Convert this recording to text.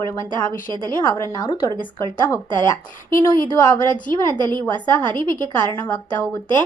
ವಿಷಯದಲ್ಲಿ ಅವರನ್ನು ಅವರು ತೊಡಗಿಸ್ಕೊಳ್ತಾ ಹೋಗ್ತಾರೆ. ಇನ್ನು ಇದು ಅವರ ಜೀವನದಲ್ಲಿ ಹೊಸ ಅರಿವಿಗೆ ಕಾರಣವಾಗ್ತಾ ಹೋಗುತ್ತೆ.